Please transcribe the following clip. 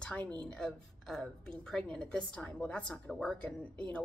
Timing of being pregnant at this time. Well, that's not going to work. And, you know,